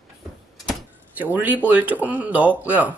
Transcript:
이제 올리브오일 조금 넣었고요.